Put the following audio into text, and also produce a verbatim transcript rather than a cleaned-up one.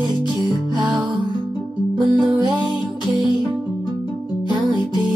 You out when the rain came and we be.